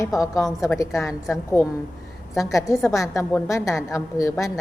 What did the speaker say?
ผอ.กองสวัสดิการสังคม สังกัดเทศบาลตำบลบ้านด่านอำเภอบ้าน